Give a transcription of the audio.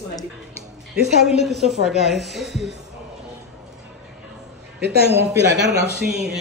This how we looking so far, guys. This thing won't fit. I got it off Shein.